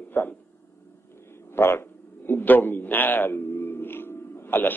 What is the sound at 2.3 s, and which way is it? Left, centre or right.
A man's voice, left.